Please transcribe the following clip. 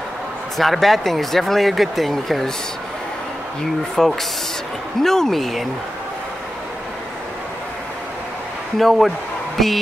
It's not a bad thing. It's definitely a good thing because you folks know me and know what B.